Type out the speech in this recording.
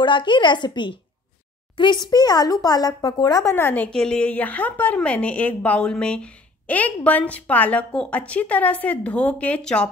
की recipe. Crispy आलू पालक पकोड़ा बनाने के लिए यहाँ पर मैंने एक बाउल में एक बंच पालक को अच्छी तरह से धो के चॉप।